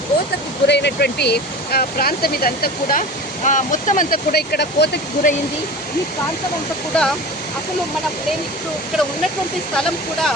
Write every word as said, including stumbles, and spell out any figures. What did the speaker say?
కోతకు గురైనటువంటి ఆ, ప్రాంతం ఇదంతా కూడా. ఆ, మొత్తం అంతా కూడా ఇక్కడ కోతకి గురైంది. ఈ ప్రాంతం అంతా కూడా అసలు మనం నేను ఇప్పుడు ఇక్కడ ఉన్నటువంటి స్థలం కూడా.